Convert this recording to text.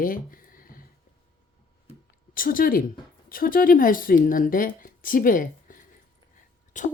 초절임 할 수 있는데 집에.